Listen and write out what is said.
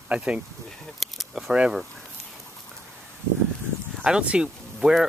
I think, forever. I don't see where.